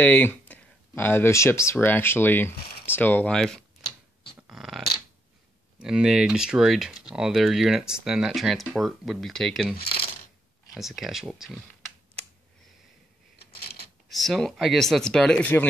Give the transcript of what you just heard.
Those ships were actually still alive, and they destroyed all their units, then that transport would be taken as a casualty. So I guess that's about it. If you have any